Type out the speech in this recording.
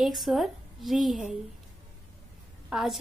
एक स्वर री है ये। आज।